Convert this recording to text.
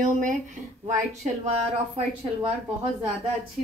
में white shalwar, off white shalwar बहुत ज़्यादा अच्छी।